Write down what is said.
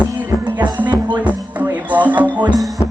หรือยังแม่คุณช่วยบอกเอาคุณ